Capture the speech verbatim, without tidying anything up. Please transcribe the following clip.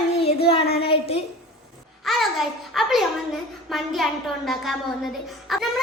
ഇത് കാണാനായിട്ട്. Hello guys, അപ്പോൾ നമ്മൾ ഇന്ന് മന്തിയാണ് കേട്ടോ ഉണ്ടാക്കാൻ പോകുന്നത്. അപ്പോൾ നമ്മൾ.